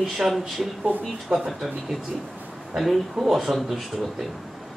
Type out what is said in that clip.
Mission শিল্পপীঠ কথাটা লিখেছি, তাহলে উনি খুব অসন্তুষ্ট হতেন।